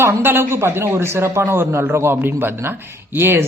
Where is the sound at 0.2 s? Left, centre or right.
Right.